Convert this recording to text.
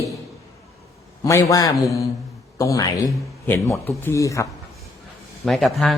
ไม่ว่ามุมตรงไหนเห็นหมดทุกที่ครับ แม้กระทั่ง